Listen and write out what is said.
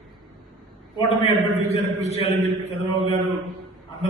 కూటమి అభ్యర్థి విజయానికి కృషి చేయాలని చెప్పి చంద్రబాబు గారు అందరూ.